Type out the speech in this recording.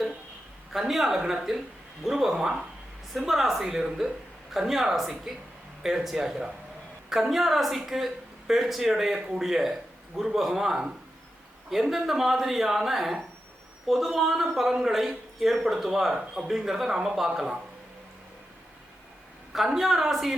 கன்னியா லக்னத்தில் குரு பகவான் சிம்ம ராசியிலிருந்து கன்னியா ராசிக்கு பெயர்ச்சியாகிறார். கன்னியா ராசிக்கு பெயர்ச்சி அடையக்கூடிய குரு பகவான் எந்தெந்த மாதிரியான பொதுவான பலன்களை ஏற்படுத்துவார் அப்படிங்கிறத நாம பார்க்கலாம். கன்னியா ராசியில்.